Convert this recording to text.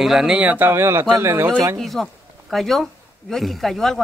Y la niña estaba viendo la tele de 8 años. Cayó, yo oí que cayó algo.